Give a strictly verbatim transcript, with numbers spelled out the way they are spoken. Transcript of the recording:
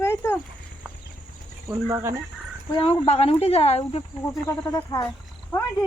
এই তো। কোন বাগানে? ওই আমাকে বাগানে উঠে যায়, উঠে কপির পাতা টাতা খায়। ও।